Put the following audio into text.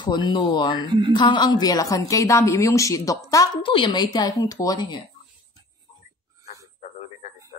Thaw naw. Khang ang vela khan kei dam hi i mi hung hriet dawk tak dui am ei tia hung thaw ni hi.